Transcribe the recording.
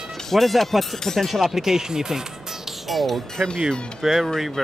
What is that potential application, you think? Oh, it can be very, very